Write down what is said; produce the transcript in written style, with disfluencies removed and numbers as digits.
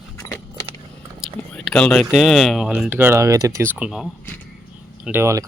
White colour అయితే వాళ్ళ ఇంటికాడ అయితే తీసుకున్నాం. అంటే వాళ్ళ.